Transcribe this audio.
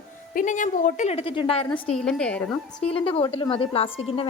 പിന്നെ ഞാൻ ബോട്ടിൽ എടുത്തിട്ടുണ്ടായിരുന്ന സ്റ്റീലിന്റെ ആയിരുന്നു. സ്റ്റീലിന്റെ ബോട്ടിൽ മതി, പ്ലാസ്റ്റിക്കിന്റെ.